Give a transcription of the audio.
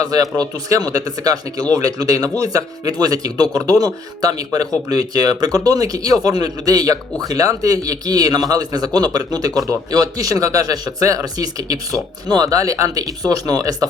Розказує про ту схему, де ТЦКшники ловлять людей на вулицях, відвозять їх до кордону, там їх перехоплюють прикордонники і оформлюють людей як ухилянти, які намагались незаконно перетнути кордон. І от Тіщенко каже, що це російське ІПСО. Ну а далі антиіпсошну естафету.